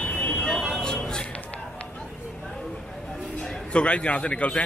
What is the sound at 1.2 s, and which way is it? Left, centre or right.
Run, left.